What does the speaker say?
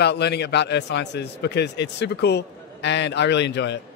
About learning about earth sciences because it's super cool and I really enjoy it.